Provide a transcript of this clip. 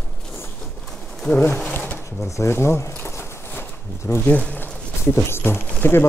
Dobra, proszę bardzo, jedno, drugie i to wszystko. Dziękuję bardzo.